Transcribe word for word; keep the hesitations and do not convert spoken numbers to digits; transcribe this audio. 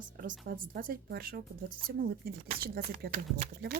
Розклад з двадцять першого по двадцять сьоме липня дві тисячі двадцять п'ятого року для вас.